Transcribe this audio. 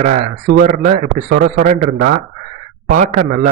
சுவரில் இப்படி சொர சொரன்னு இருந்தால் பார்க்க நல்லா.